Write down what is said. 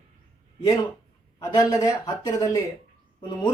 ಏನು ಅದಲ್ಲದೆ ಹತ್ತಿರದಲ್ಲಿ ಒಂದು 3.